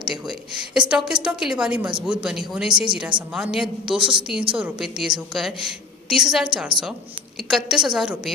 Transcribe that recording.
हुए स्टॉकिस्टों की लिवाली मजबूत बनी होने से जीरा सामान्य 200 से 300 रुपये तेज होकर 30,400 31,000 रुपये।